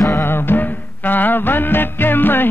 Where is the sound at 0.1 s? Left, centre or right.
Left.